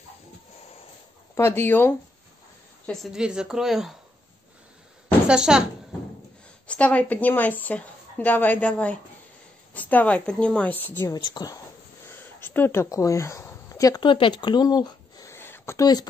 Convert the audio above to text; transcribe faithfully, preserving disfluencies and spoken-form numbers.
Подъем. Сейчас я дверь закрою. Саша, вставай, поднимайся. Давай, давай. Вставай, поднимайся, девочка. Что такое? Те кто опять клюнул? Кто из